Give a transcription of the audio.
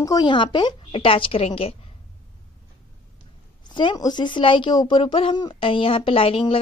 को यहाँ पे अटैच करेंगे। सेम उसी सिलाई के ऊपर ऊपर हम यहाँ पे लाइनिंग।